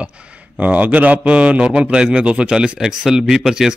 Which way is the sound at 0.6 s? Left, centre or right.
Right.